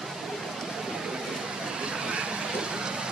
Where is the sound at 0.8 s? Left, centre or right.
Centre.